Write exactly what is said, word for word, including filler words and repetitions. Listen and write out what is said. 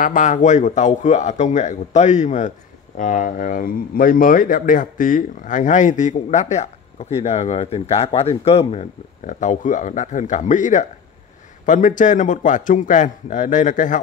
Ba quay của tàu khựa, công nghệ của Tây mà à, mây mới đẹp đẹp tí, hay hay tí cũng đắt đấy ạ. Có khi là tiền cá quá tiền cơm, tàu khựa đắt hơn cả Mỹ đấy ạ. Phần bên trên là một quả trung kèn. Đây là cái họng.